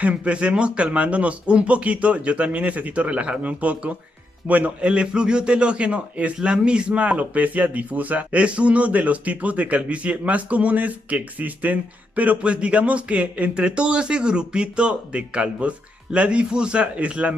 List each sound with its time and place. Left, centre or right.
0.0 s speech: right